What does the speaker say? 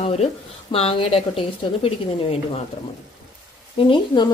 ആ ഒരു മാങ്ങയുടെയൊക്കെ ടേസ്റ്റ് ഒന്ന് പിടിക്കുന്നതിന് വേണ്ടി മാത്രം മതി. ഇനി നമ്മൾ